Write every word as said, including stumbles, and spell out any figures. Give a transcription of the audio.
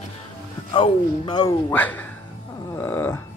Oh no! Uh.